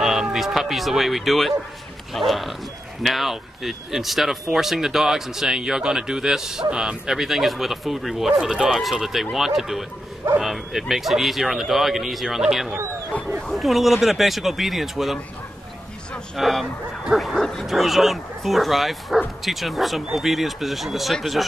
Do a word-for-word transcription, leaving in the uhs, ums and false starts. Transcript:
Um, these puppies, the way we do it, uh, now, it, instead of forcing the dogs and saying, you're gonna do this, um, everything is with a food reward for the dog so that they want to do it. Um, it makes it easier on the dog and easier on the handler. Doing a little bit of basic obedience with him. Um, through his own food drive, teaching him some obedience positions, the sit position.